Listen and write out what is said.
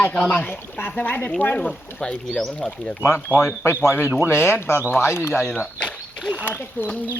กระมัง ปลาสวายไปปล่อยลูก ไฟพีแล้วมันหอดพีแล้ว มาปล่อยไปปล่อยไปดูแลนปลาสวายใหญ่ๆน่ะ เอาแต่ตัวนึง